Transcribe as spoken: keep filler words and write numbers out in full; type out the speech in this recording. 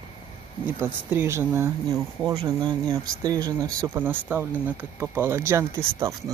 Не подстрижено, не ухожено, не обстрижено, все понаставлено, как попало. Junky stuff.